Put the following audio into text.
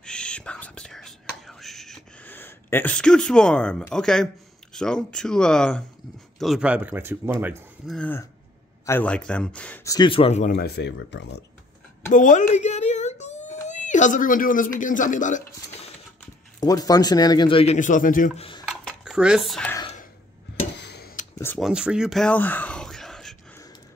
Shh, Mom's upstairs. There we go. Shh. Scute Swarm. Okay. So, two, those are probably my two, one of my, I like them. Scute Swarm's one of my favorite promos. But what did he get here? How's everyone doing this weekend? Tell me about it. What fun shenanigans are you getting yourself into? Chris, this one's for you, pal. Oh, gosh.